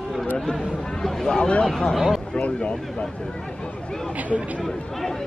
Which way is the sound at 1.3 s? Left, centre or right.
Left.